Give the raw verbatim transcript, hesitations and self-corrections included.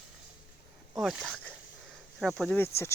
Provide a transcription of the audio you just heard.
Отак. Треба подивитися, чи